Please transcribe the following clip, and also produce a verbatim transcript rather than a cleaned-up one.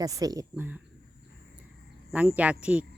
กษตรมา หลังจากที่